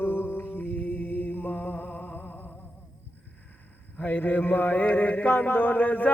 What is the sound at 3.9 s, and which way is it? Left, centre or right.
Mantra, left.